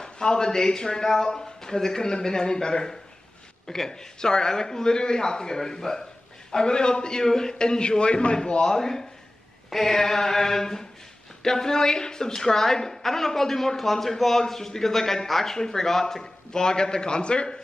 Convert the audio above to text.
how the day turned out because it couldn't have been any better. Okay, sorry, I like literally have to get ready, but I really hope that you enjoyed my vlog and definitely subscribe. I don't know if I'll do more concert vlogs just because like I actually forgot to vlog at the concert.